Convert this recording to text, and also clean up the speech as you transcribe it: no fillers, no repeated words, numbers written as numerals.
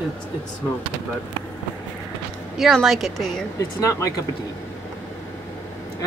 It's smoky, but... You don't like it, do you? It's not my cup of tea.